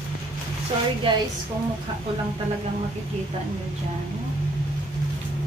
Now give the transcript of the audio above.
Sorry guys kung mukha ko lang talagang makikita nyo dyan.